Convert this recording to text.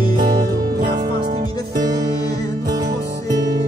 Eu me afasto e me defendo de você.